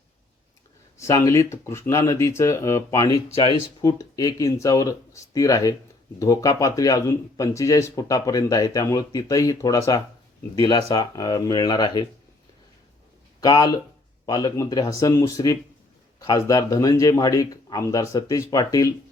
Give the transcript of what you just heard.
सांगलीत कृष्णा नदीचं पाणी 40 फूट 1 इंचावर स्थिर आहे. धोका पातळी अजून 45 फुटापर्यंत आहे, त्यामुळं तिथंही थोडासा दिलासा मिळणार आहे. काल पालकमंत्री हसन मुश्रीफ, खासदार धनंजय महाडिक, आमदार सतेज पाटील.